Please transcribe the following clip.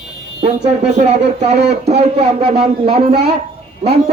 50 বছর আগের কালো অধ্যায়কে আমরা মানি না, মানতে।